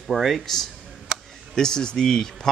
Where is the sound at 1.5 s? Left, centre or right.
Centre.